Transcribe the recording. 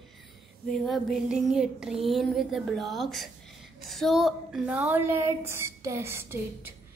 We were building a train with the blocks. So now let's test it.